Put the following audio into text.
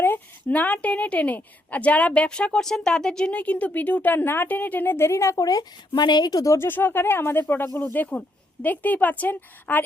না টেনে টেনে, আর যারা ব্যবসা করছেন তাদের জন্যই কিন্তু ভিডিওটা না টেনে টেনে দেরি না করে মানে একটু ধৈর্য সহকারে আমাদের প্রোডাক্টগুলো দেখুন, দেখতেই পাচ্ছেন। আর